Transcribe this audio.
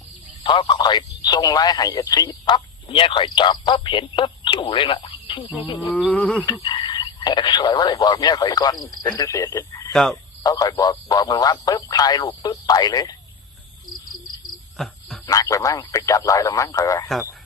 พอข่อยส่งไลน์ให้เอฟซีปั๊บ เมียข่อยจอบปั๊บ เห็นปุ๊บ คิ้วเลยนะ ข่อยบ่ได้บอกเมียข่อยก่อนเป็นพิเศษเด้ ครับ พอข่อยบอกมื้อวานปุ๊บ ถ่ายรูปปุ๊บ ไปเลย หนักเลยมั้ง ไปจัดหลายแล้วมั้งข่อยว่า ครับ